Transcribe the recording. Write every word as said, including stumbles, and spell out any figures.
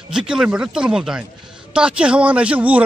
زٕ کِلوٗمیٖٹر تُلمُل تانۍ، تَتھ چھِ ہٮ۪وان اَسہِ وُہ۔